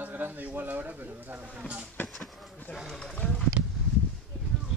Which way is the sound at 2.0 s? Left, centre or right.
Centre.